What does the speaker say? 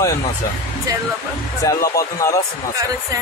Rayonundansan? Cəlilabad. Cəlilabadın arasındansan?